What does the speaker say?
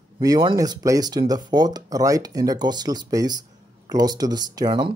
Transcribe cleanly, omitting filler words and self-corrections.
V1 is placed in the fourth right intercostal space close to the sternum.